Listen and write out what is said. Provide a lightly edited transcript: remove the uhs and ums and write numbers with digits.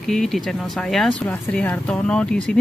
Di channel saya Sulastri Hartono. Di sini